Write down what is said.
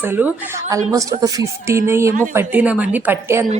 అసలు ఆల్మోస్ట్ ఒక 15 ఏమో పట్టినామండి. పట్టే.